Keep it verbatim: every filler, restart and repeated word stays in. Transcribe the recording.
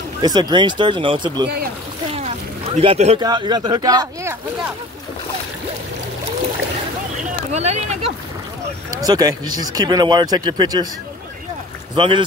It's a green sturgeon. No, it's a blue. Yeah, yeah. Just turn around. You got the hook out? You got the hook out? Yeah, yeah, yeah. Hook out. We're letting it go. It's okay. You just keep it in the water, take your pictures. As long as it's